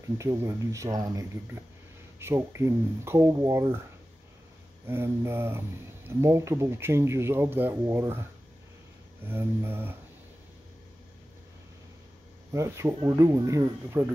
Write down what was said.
Until they're desalinated, soaked in cold water and multiple changes of that water. And that's what we're doing here at the